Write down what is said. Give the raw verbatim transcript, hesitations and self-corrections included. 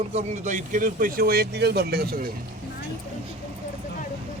करून देतो. इतके दिवस पैसे वैयक्तिकच भरले का सगळे? नाही, इकडून तिकडून कर्ज काढून.